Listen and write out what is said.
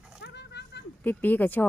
ปีปีก็ชอบ